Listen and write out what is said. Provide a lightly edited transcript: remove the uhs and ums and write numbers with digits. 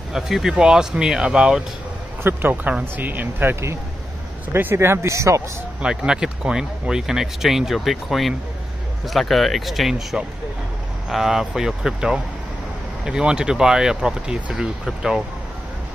A few people asked me about cryptocurrency in Turkey. So basically they have these shops like Nakit Coin where you can exchange your Bitcoin. It's like an exchange shop for your crypto. If you wanted to buy a property through crypto.